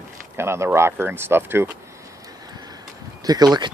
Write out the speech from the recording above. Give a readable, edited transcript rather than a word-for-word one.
Kind of on the rocker and stuff too. Take a look at